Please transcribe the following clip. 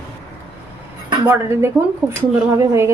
বড়াটি দেখুন খুব সুন্দরভাবে হয়ে গেছে।